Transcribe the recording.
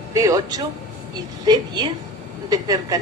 C8 y C10 de cercanías.